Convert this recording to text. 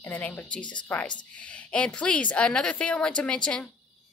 In the name of Jesus Christ. And please, another thing I want to mention.